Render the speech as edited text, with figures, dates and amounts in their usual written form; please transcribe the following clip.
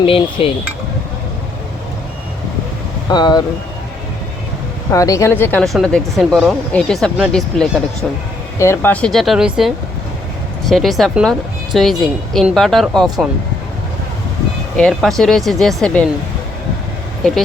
Main fail. আর এখানে যে কানেকশনটা দেখতেছেন বড়, এটা হচ্ছে আপনার ডিসপ্লে কানেকশন। এর পাশে যেটা রয়েছে সেটা হচ্ছে আপনার চুইজিং inverter of on. এর পাশে রয়েছে J7, এটা।